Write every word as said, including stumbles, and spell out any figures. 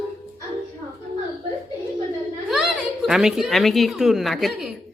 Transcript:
আমি কি আমি কি একটু নাকে?